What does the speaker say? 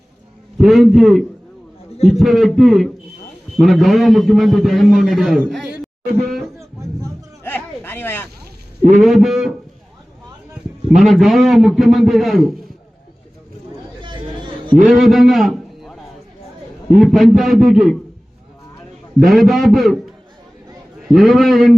చేయించి ఇచ్చే వ్యక్తి మన గౌరవ ముఖ్యమంత్రి జగన్మోహన్ రెడ్డి గారు. ఈరోజు మన గౌరవ ముఖ్యమంత్రి గారు ఏ విధంగా ఈ పంచాయతీకి దాదాపు 22.